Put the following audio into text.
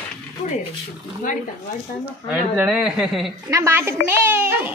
எடுத்துட்டானே. நான் பார்த்துட்டேனே.